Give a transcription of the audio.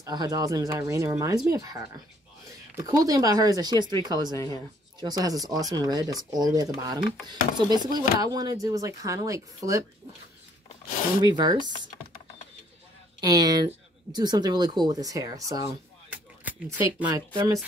Her doll's name is Irene. It reminds me of her. The cool thing about her is that she has three colors in her hair. She also has this awesome red that's all the way at the bottom. So basically what I want to do is like kind of like flip and reverse and do something really cool with this hair. So take my